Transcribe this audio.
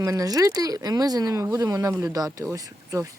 Мене жити, і ми за ними будемо наблюдати. Ось зовсім.